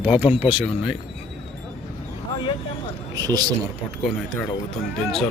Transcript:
బాపన్ పశువు ఉన్నాయి, చూస్తున్నారు పట్టుకొని అయితే ఆడ పోతుంది. దించారు.